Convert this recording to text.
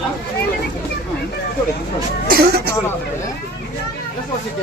ಎಷ್ಟು ವರ್ಷಕ್ಕೆ?